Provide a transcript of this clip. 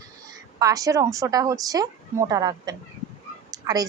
পাশের অংশটা হচ্ছে মোটা রাখবেন। আর এই